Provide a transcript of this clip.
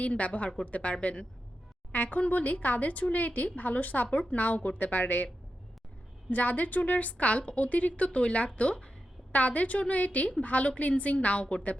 দিন ব্যবহার করতে পারবেন। এখন বলি কাদের চুলে এটি ভালো সাপোর্ট নাও করতে পারে। যাদের চুলের স্কাল্প অতিরিক্ত তৈলাক্ত তাদের জন্য এটি ভালো ক্লিনজিং নাও করতে পারে।